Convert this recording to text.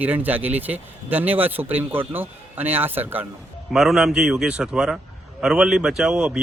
કિરણ જાગેલી છે. ધન્યવાદ સુપ્રીમ કોર્ટનો અને આ સરકારનો. મારું નામ છે યોગેશ સથવારા. અરવલ્લી બચાવો અભિયાન.